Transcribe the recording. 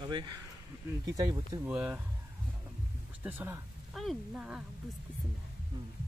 তবে কি চাই বুঝতেছো না? আরে না, বুঝতেছি না।